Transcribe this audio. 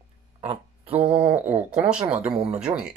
あと、この島でも同じように。